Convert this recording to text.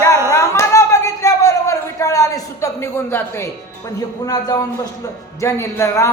त्या रामाला बघितल्याबरोबर विटाळ आणि सुतक निघून जाते. पण हे पुन्हा जाऊन बसलं ज्यांनी राम.